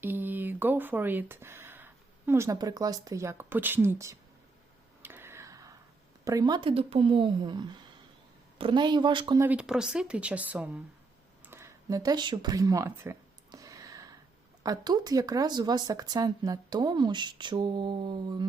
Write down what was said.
І go for it можна перекласти як "почніть". Приймати допомогу. Про неї важко навіть просити часом, не те, що приймати. А тут якраз у вас акцент на тому, що